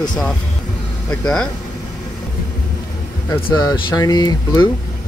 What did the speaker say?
This off like that. That's a shiny blue.